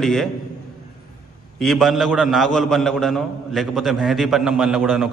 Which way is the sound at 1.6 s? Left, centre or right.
Centre.